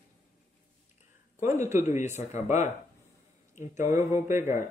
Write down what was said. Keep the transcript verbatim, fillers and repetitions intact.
Quando tudo isso acabar, então eu vou pegar.